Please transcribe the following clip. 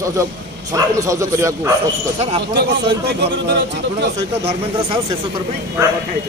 ସମ୍ପୂର୍ଣ୍ଣ ସହଯୋଗ କରିବାକୁ ପ୍ରସ୍ତୁତ। ସାର୍, ଆପଣଙ୍କ ସହିତ ଧର୍ମେନ୍ଦ୍ର ସାହୁ ଶେଷ ଥର ପାଇଁ କଥା ହେଇଥିଲେ।